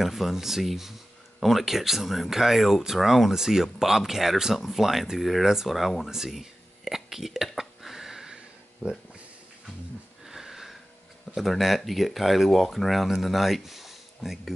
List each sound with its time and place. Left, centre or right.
0.0 s speech: centre
8.8 s speech: right
10.2 s sniff: centre
11.3 s speech: centre